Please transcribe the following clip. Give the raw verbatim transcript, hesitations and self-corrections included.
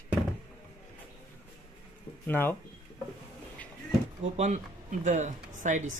Now open the side.